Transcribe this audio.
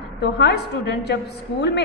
तो हर स्टूडेंट जब स्कूल में।